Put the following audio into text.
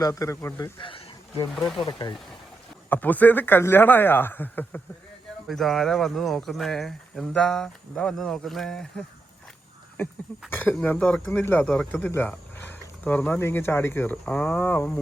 ഇല്ലാത്തതിനെ കൊണ്ട് ജനറേറ്റർ അടക്കായി. അപ്പൂസേ, ഇത് കല്യാണായാ? ഇതാരാ വന്ന് നോക്കുന്നേ? എന്താ എന്താ വന്ന് നോക്കുന്നേ? ഞാൻ തുറക്കുന്നില്ല, തുറക്കുന്നില്ല. തുറന്നാ നീങ്ങ ചാടി കയറും. ആ അവൻ.